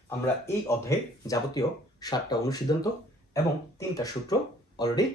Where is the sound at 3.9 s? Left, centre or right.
Centre.